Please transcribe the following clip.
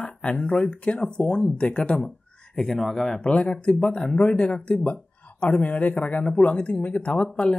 Android කියන phone දෙකටම. ඒ කියන්නේ ඔයාගාව Apple එකක් තිබ්බත් Android එකක් තිබ්බත් ඔයාලට මේ වැඩේ කරගන්න පුළුවන්. ඉතින් මේකේ තවත් පල්ලෙහා.